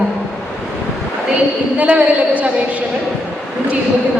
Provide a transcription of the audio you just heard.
അതിൽ ഇന്നലെ വരെ ലഭിച്ച അപേക്ഷകൾ 124.